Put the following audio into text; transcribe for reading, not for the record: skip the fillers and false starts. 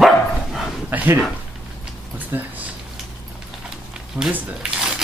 I hit it. What's this? What is this?